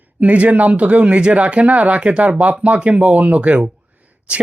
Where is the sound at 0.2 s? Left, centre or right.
Right.